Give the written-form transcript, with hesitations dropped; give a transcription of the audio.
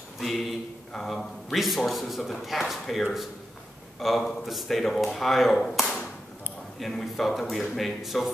The resources of the taxpayers of the state of Ohio. And we felt that we have made so